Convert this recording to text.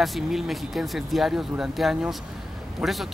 Casi 1000 mexiquenses diarios durante años. Por eso.